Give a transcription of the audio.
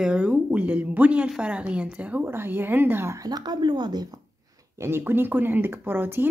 ولا البنية الفراغيه نتاعو راهي عندها علاقة بالوظيفة. يعني يكون عندك بروتين.